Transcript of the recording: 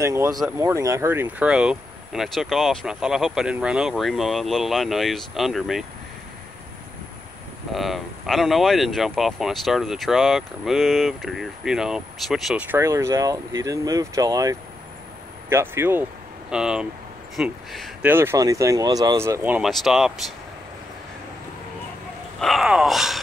Thing was, that morning I heard him crow, and I took off, and I thought, I hope I didn't run over him. Little I know, he's under me. I don't know why I didn't jump off when I started the truck or moved or, you know, switched those trailers out. He didn't move till I got fuel. The other funny thing was I was at one of my stops. Oh,